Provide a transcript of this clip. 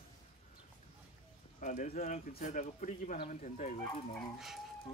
아, 냄새나는 근처에다가 뿌리기만 하면 된다 이거지 너는.